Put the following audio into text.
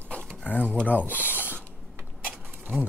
And what else? I'm